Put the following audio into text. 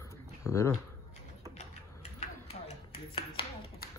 Tá vendo?